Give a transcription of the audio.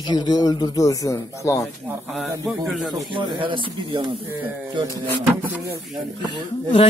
Girdi, öldürdü özün filan. Hərəsi bir yanadır. Dörd yana. Yəni ki bu.